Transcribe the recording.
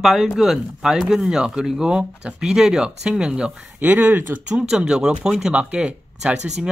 발근력, 그리고 자, 비례력, 생명력, 얘를 중점적으로 포인트 맞게 잘 쓰시면.